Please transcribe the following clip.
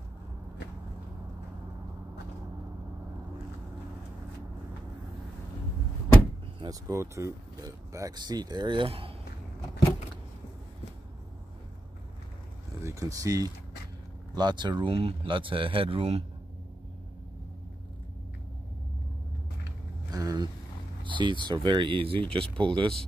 Let's go to the back seat area. As you can see, lots of room, lots of headroom. And seats are very easy. Just pull this.